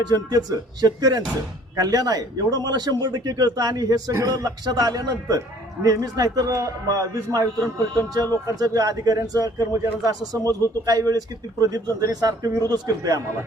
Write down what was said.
जनतेचं, शेतकऱ्यांचं कल्याण आहे एवढं मला 100% कळतं. आणि हे सगळं लक्षात आल्यानंतर नेहमीच नाहीतर वीज महावितरण फलटणच्या लोकांचा बी, अधिकाऱ्यांचा, कर्मचाऱ्यांचा असा समज होतो काही वेळेस की ती प्रदीप झणझणे सारखं विरोधच करतोय आम्हाला.